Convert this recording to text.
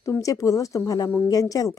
तुमचे पूर्वज तुम्हाला मुंग्यांच्या रूपात.